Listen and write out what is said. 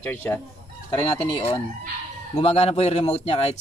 Charge siya. Try natin i-on. Gumagana po yung remote niya kahit.